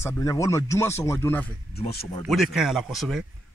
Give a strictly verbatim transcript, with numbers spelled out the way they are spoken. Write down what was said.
Donya fɛ walima juma sɔgɔma joona fɛ. Juma sɔgɔma. O de ka ɲi a la kosɛbɛ.